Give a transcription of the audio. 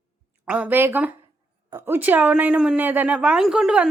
വേഗം ഉച്ചയാവണതിന് മുന്നേ തന്നെ വാങ്ങിക്കൊണ്ട് വന്നു.